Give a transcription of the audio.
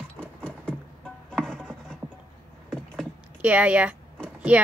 Yeah.